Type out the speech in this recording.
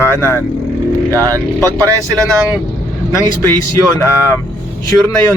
Kanan. Yan. Pag parehas sila ng space yon, sure na yon.